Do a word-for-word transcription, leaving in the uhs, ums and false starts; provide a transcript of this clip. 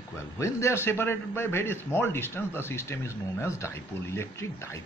Equal. When they are separated by very small distance, the system is known as dipole, electric dipole.